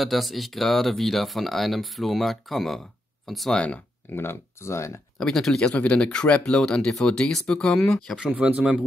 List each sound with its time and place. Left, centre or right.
0.0 s speech: centre
3.5 s speech: left
4.1 s speech: left
5.2 s speech: centre
8.3 s speech: right